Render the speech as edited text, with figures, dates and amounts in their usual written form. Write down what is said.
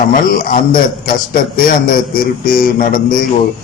அந்த கஷ்டத்தை, அந்த திருட்டு நடந்து.